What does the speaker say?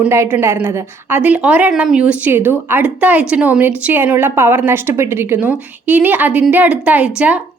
ഉണ്ടായിട്ടുണ്ടായിരുന്നത്. അതിൽ ഒരെണ്ണം യൂസ് ചെയ്തു. അടുത്ത ആഴ്ച നോമിനേറ്റ് ചെയ്യാനുള്ള പവർ നഷ്ടപ്പെട്ടിരിക്കുന്നു. ഇനി അതിന്റെ അടുത്ത ആഴ്ച.